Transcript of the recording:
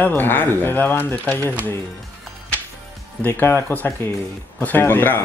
Donde te daban detalles de cada cosa que, o sea,